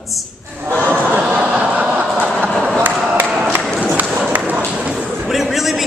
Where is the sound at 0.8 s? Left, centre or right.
Right.